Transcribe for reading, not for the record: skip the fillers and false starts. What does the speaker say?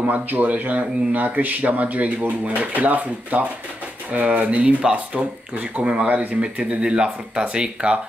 Maggiore, cioè una crescita maggiore di volume, perché la frutta nell'impasto, così come magari se mettete della frutta secca.